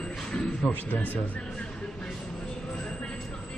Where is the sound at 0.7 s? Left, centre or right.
Left.